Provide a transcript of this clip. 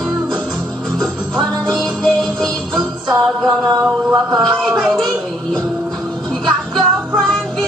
One of these days these boots are gonna walk all Hey, baby. over you. You got girlfriend?